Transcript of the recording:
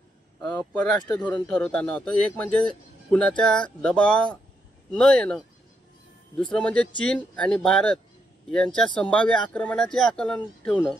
परराष्ट्र धोरण ठरवताना होतं. एक म्हणजे कुणाच्या दबाव न येणं, दुसरं म्हणजे चीन आणि भारत यांच्या संभाव्य आक्रमणाचे आकलन ठेवणं.